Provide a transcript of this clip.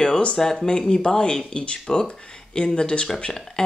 That made me buy each book in the description.